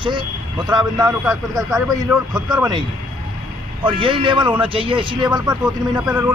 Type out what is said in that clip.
से मथुरा वृंदावन विकास प्राधिकारी भाई ये रोड खुद कर बनेगी और यही लेवल होना चाहिए। इसी लेवल पर 2-3 महीना पहले रोड।